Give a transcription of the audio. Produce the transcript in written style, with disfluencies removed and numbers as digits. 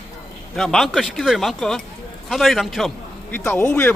야, 마음껏 시키세요, 마음껏. 사다리 당첨. 이따 오후에.